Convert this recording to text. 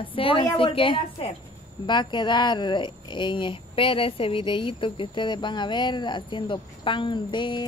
Voy a volver a hacer. Va a quedar en espera ese videíto que ustedes van a ver haciendo pan de